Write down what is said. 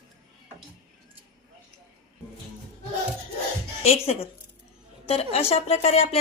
एक सेकंद. तर अशा प्रकारे आपल्या.